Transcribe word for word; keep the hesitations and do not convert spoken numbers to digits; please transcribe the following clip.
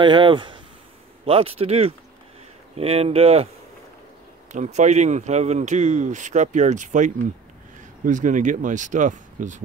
I have lots to do, and uh, I'm fighting, having two scrapyards fighting who's gonna get my stuff, because